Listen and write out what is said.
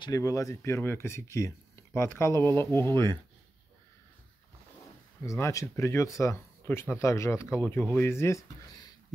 Начали вылазить первые косяки. Пооткалывала углы. Значит, придется точно так же отколоть углы и здесь.